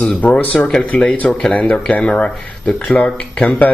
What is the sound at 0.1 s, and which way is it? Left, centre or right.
Speech, centre.